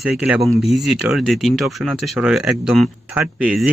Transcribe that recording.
Recycle এবং visitor যে তিনটে অপশন আছে সরাসরি একদম থার্ড পেজে।